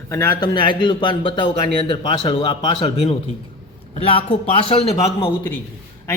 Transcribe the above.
અને આ તમને આગલું પાન બતાવું કે આની અંદર પાછળ, આ પાછળ ભીનું થઈ ગયું, એટલે આખું પાછળને ભાગમાં ઉતરી ગયું.